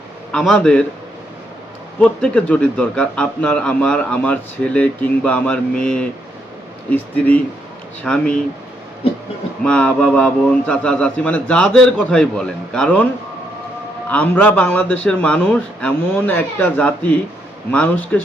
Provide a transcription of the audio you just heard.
আমাদের প্রত্যেকের জটিল দরকার, আপনার, আমার, আমার ছেলে কিংবা আমার মেয়ে, স্ত্রী, স্বামী, মা, বাবা, বোন, চাচা, চাচি, মানে যাদের কথাই বলেন। কারণ আমরা বাংলাদেশের মানুষ এমন একটা জাতি, মানুষকে।